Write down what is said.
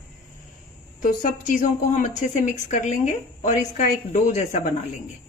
तो सब चीजों को हम अच्छे से मिक्स कर लेंगे और इसका एक डो जैसा बना लेंगे।